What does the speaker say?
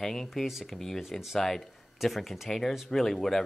Hanging piece. It can be used inside different containers, really whatever.